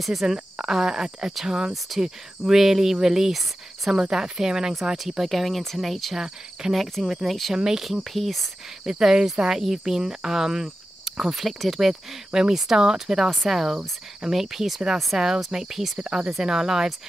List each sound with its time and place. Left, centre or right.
0.0 s speech: centre
4.0 s speech: centre
5.2 s speech: centre
6.1 s speech: centre
6.7 s speech: centre
7.5 s speech: centre
7.8 s speech: centre
8.8 s speech: centre
12.3 s speech: centre